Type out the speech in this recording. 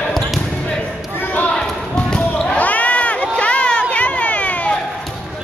Wow, good job, Kevin!